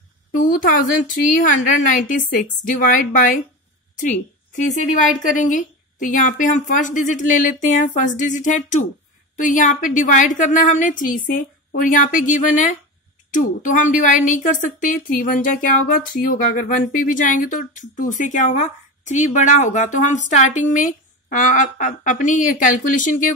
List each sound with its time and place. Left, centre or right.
0.4 s a woman's voice: left
5.2 s a woman's voice: left